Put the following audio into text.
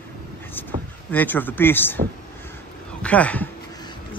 It's the nature of the beast. Okay.